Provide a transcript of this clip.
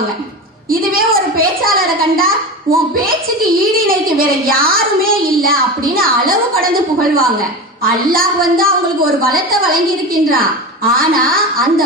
இதுவே ஒரு பேச்சாளரை கண்டா உன் பேச்சுக்கு ஈடிணைக்கு வேற யாருமே இல்ல அப்படின்னு அளவு கடந்து புகழ்வாங்க. அல்லாஹ் வந்து அவங்களுக்கு ஒரு வளத்தை வழங்கி இருக்கின்றான். ஆனா அந்த